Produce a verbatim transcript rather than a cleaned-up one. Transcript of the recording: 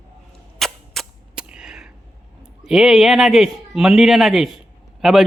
એ એ ના જઈશ, મંદિરે ના જઈશ, આ બાજુ.